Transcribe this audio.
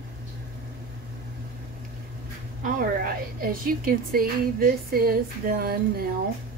Alright, as you can see, this is done now.